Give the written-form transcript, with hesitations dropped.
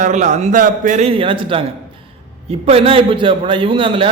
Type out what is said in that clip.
அந்த பேரையும் இணைச்சிட்டாங்க. இப்போ என்ன ஆகிப்போச்சு அப்படின்னா, இவங்க அந்த